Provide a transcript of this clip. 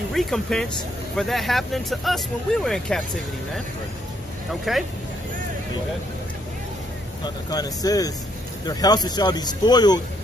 Recompense for that happening to us when we were in captivity, man. Okay? Go ahead. Kind of says, their houses shall be spoiled.